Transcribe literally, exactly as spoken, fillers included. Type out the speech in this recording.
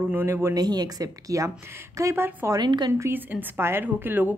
उन्होंने वो नहीं एक्सेप्ट किया। कई बार foreign countries inspire होकर लोगों।